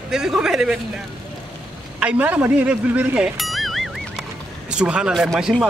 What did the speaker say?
Devi ko bɛɛ de bɛ nin na. Ayi, mais hadamaden yɛrɛ vilbere kɛ. Subhanallah, machine b'a.